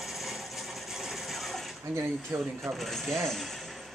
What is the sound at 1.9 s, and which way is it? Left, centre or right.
Speech, right.